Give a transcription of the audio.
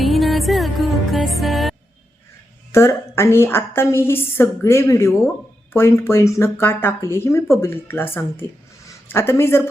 जगू कसं? तर आणि आत्ता मी ही सगळे व्हिडिओ पॉईंट पॉईंटनं का टाकले हे मी पब्लिकला सांगते. आता मी जर